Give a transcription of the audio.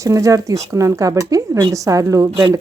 చిన్న జారు తీసుకున్నాను కాబట్టి 2 సార్లు బెండకాయ.